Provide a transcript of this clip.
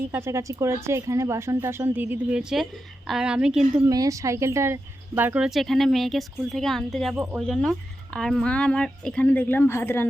কাছাকাছি করেছে, এখানে বাসন টাসন দিদি ধুয়েছে। আর আমি কিন্তু মেয়ের সাইকেলটা বার করেছে, এখানে মেয়েকে স্কুল থেকে আনতে যাব ওই জন্য। আর মা আমার এখানে দেখলাম ভাত রান্না।